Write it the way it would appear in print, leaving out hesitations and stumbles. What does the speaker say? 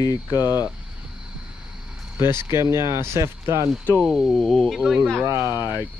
Ke base campnya Chef Danco. Alright.